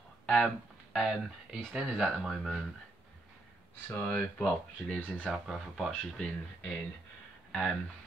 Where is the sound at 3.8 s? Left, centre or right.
Left.